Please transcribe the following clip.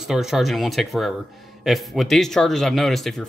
Start charging, it won't take forever. If with these chargers, I've noticed if your